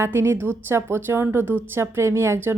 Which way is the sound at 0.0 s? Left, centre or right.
Right.